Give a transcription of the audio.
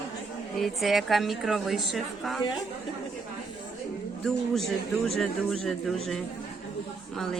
Дивіться, яка мікровишивка. Дуже, дуже, дуже, дуже маленька.